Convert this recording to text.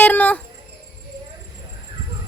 ആയിരുന്നു.